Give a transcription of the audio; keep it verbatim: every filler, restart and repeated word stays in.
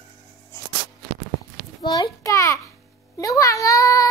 Với cả Nữ Hoàng ơi.